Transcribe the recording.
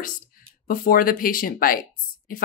Before the patient bites. If